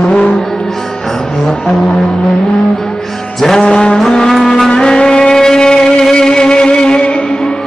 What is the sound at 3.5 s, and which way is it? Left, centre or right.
Music, left.